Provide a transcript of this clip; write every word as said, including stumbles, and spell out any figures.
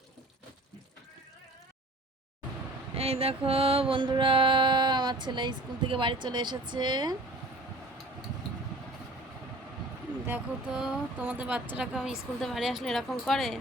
এই দেখো বন্ধুরা, আমার ছেলে স্কুল থেকে বাড়ি চলে এসেছে। দেখো তো, তোমাদের বাচ্চারা কেমন স্কুল থেকে বাড়ি আসলে এরকম করে?